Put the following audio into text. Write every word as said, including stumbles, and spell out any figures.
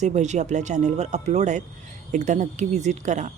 भजी आपल्या चॅनेलवर अपलोड आहेत, एकदा नक्की व्हिजिट करा.